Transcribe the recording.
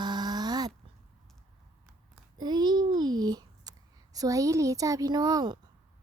ด เอ้ย สวยอีหลีจ้าพี่น้อง